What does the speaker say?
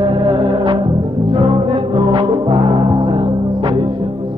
Drunk in all the bars and stations.